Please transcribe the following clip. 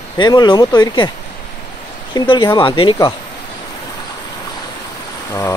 뱀을 너무 또 이렇게 힘들게 하면 안 되니까.